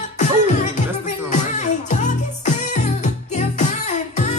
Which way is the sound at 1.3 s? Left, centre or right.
Left.